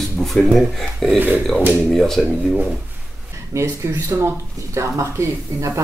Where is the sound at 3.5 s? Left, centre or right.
Right.